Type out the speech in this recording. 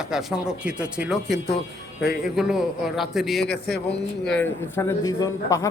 টাকা সংরক্ষিত ছিল, কিন্তু এগুলো রাতে নিয়ে গেছে এবং এখানে দুইজন পাহারা।